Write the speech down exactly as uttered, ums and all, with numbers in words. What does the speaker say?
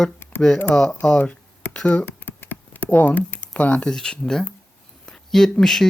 V A artı on parantez içinde. yetmişi.